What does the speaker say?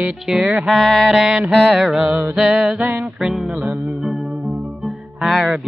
Your hat and her roses and crinoline. Her.